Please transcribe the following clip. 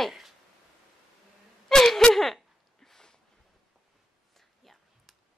Yeah.